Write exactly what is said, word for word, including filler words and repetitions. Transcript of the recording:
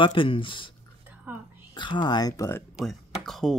Weapons Kai. Kai, but with coal.